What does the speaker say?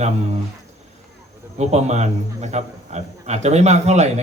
นำ งบประมาณนะครับอาจจะไม่มากเท่าไหร่นะ